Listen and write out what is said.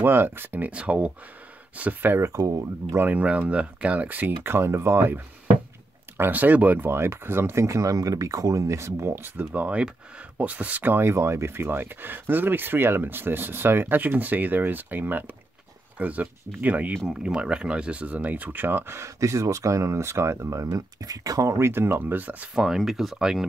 Works in its whole spherical running round the galaxy kind of vibe. And I say the word vibe because I'm thinking I'm going to be calling this What's the Vibe? What's the sky vibe, if you like. And there's going to be three elements to this. So as you can see, there is a map. As a, you know, you might recognize this as a natal chart. This is what's going on in the sky at the moment. If you can't read the numbers, that's fine, because I'm going to